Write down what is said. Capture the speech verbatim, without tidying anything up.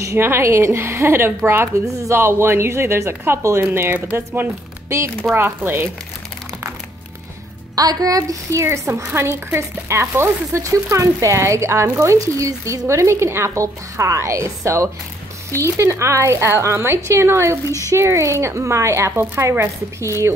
Giant head of broccoli. This is all one. Usually there's a couple in there, but that's one big broccoli. I grabbed here some Honeycrisp apples. This is a two pound bag. I'm going to use these. I'm going to make an apple pie. So keep an eye out on my channel. I will be sharing my apple pie recipe.